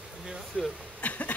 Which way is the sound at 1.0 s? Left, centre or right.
Left.